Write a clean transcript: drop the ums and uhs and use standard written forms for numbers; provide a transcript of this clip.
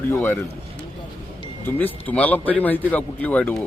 Viral. तुम्हाला तरी माहिती का कुठली?